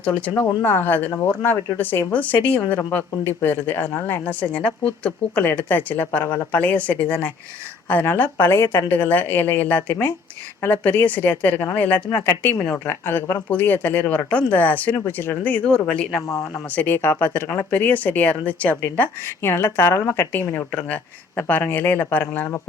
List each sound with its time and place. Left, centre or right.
0.0 s speech: centre
0.6 s speech: left
16.7 s speech: left
19.4 s speech: left